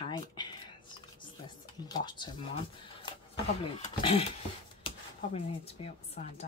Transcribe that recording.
Right, it's this bottom one. Probably need to be upside down.